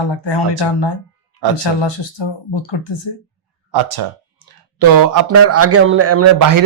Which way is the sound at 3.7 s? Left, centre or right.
Right.